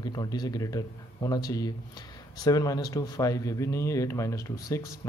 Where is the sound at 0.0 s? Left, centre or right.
Centre.